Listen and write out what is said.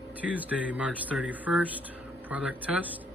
Tuesday, March 31st, product test.